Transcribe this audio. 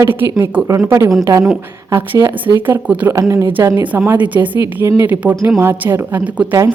ఎప్పటికీ మీకు రుణపడి ఉంటాను. అక్షయ శ్రీకర్ కూతురు అన్న నిజాన్ని సమాధి చేసి DNA రిపోర్ట్ని మార్చారు. అందుకు thanks.